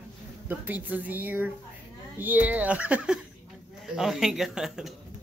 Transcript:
The pizza's here. Yeah. Oh my God.